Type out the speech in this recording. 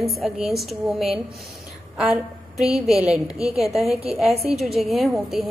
Against women are prevalent. ये कहता है कि ऐसी जो जगहें होती हैं।